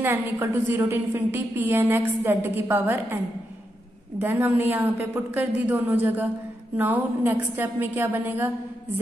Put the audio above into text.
N equal to 0 to infinity P n x z की power n। Then हमने यहाँ पे पुट कर दी दोनों जगह। Now next step में क्या बनेगा?